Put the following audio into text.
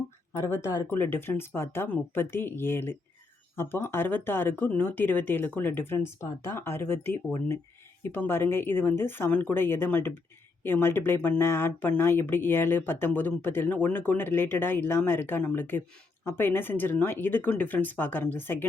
66க்கும் உள்ள டிஃப்ரென்ஸ் பார்த்தா 37. அப்போ 66க்கும் 127க்கும் உள்ள டிஃப்ரென்ஸ் பார்த்தா 61. இப்போ பாருங்கள், இது வந்து 7 கூட எதை மல்டிப்ளை பண்ண, ஆட் பண்ணால் எப்படி 7, 19, 37ன்னு ஒன்றுக்கு ஒன்று ரிலேட்டடாக இல்லாமல் இருக்கா நம்மளுக்கு? அப்போ என்ன செஞ்சிருந்தோம், இதுக்கும் டிஃப்ரென்ஸ் பார்க்க ஆரம்பிச்சோம். செகண்ட்.